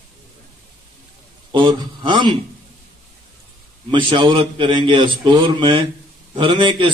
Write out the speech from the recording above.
और हम मशावरत करेंगे अस्टोर में धरने के।